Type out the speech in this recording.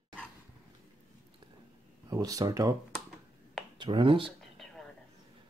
I will start up Taranis.